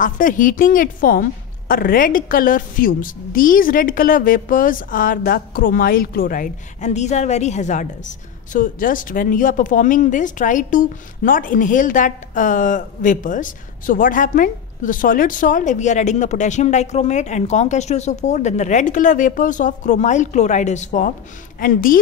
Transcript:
After heating it form a red color fumes. These red color vapors are the chromyl chloride, and these are very hazardous. So just when you are performing this, try to not inhale that vapors. So what happened to the solid salt? If we are adding the potassium dichromate and conc H2SO4, then the red color vapors of chromyl chloride is formed, and